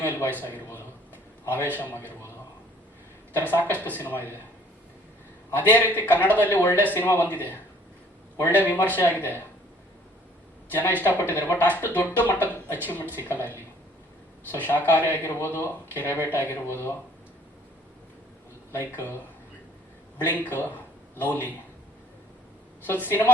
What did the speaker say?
Female boys ಆಗಿರ್ಬೋದು, ಆವೇಶಮ್ ಆಗಿರ್ಬೋದು, ಈ ಥರ ಸಾಕಷ್ಟು ಸಿನಿಮಾ ಇದೆ. ಅದೇ ರೀತಿ ಕನ್ನಡದಲ್ಲಿ ಒಳ್ಳೆ ಸಿನಿಮಾ ಬಂದಿದೆ, ಒಳ್ಳೆ ವಿಮರ್ಶೆ ಆಗಿದೆ, ಜನ ಇಷ್ಟಪಟ್ಟಿದ್ದಾರೆ. ಬಟ್ ಅಷ್ಟು ದೊಡ್ಡ ಮಟ್ಟದ ಅಚೀವ್ಮೆಂಟ್ ಸಿಕ್ಕಲ್ಲ ಇಲ್ಲಿ. ಸೊ ಶಾಕಾಹಾರಿ ಆಗಿರ್ಬೋದು, ಕೆರೆಬೇಟೆ ಆಗಿರ್ಬೋದು, like blink, lovely. So cinema.